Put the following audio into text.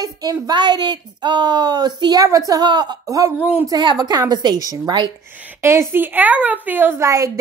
Invited Ciara to her room to have a conversation, right? And Ciara feels like